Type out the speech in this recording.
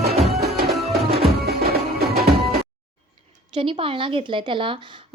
ज्यांनी पाळणा घेतला आहे त्याला.